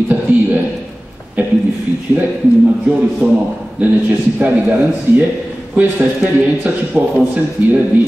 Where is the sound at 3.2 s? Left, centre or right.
Centre.